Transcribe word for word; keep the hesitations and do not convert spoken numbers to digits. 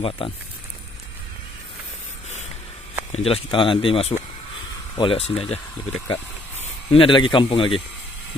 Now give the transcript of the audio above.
Jembatan. Yang jelas kita nanti masuk, oh, lewat sini aja lebih dekat. Ini ada lagi kampung lagi.